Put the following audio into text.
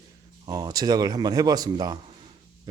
제작을 한번 해보았습니다.